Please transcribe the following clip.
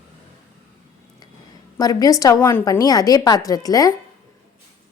மறுபடியும் stove on பண்ணி அதே பாத்திரத்தில்.